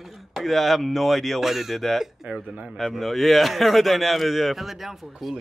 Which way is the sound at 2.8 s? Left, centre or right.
Centre.